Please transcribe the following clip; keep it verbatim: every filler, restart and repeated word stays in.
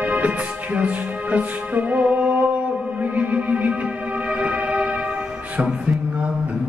It's just a story, something on the